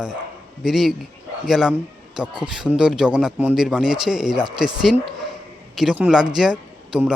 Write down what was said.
বেরিয়ে গেলাম। তো খুব সুন্দর জগন্নাথ মন্দির বানিয়েছে। এই রাত্রের সিন কীরকম লাগছে তোমরা।